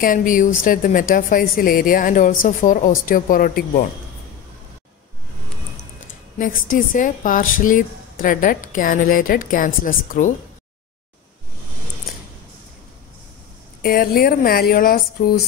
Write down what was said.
Can be used at the metaphyseal area and also for osteoporotic bone. Next is a partially threaded cannulated cancellous screw. Earlier malleolar screws